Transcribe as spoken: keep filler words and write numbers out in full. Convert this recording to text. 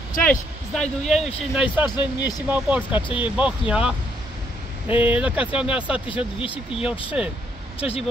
Cześć! Znajdujemy się w najstarszym mieście Małopolska, czyli Bochnia. Lokacja miasta tysiąc dwieście pięćdziesiąt trzy. Wcześniej